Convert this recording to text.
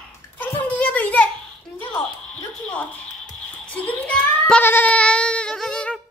행성기계도 이제 문제가 일으킨 것 같아. 지금이다!